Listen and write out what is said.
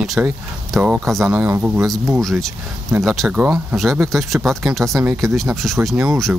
To kazano ją w ogóle zburzyć. Dlaczego? Żeby ktoś przypadkiem czasem jej kiedyś na przyszłość nie użył.